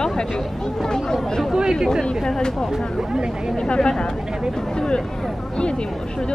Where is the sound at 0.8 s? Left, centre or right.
Centre.